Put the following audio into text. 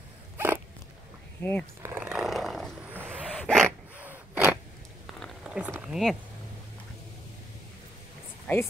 Hands. Hands.